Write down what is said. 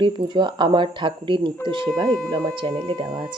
পুজো, আমার ঠাকুরের নিত্য সেবা, এগুলো আমার চ্যানেলে দেওয়া আছে।